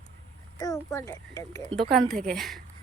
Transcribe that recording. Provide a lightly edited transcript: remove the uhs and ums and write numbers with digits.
দোকান থেকে।